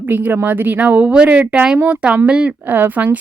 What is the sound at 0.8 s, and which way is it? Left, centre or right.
Speech, right.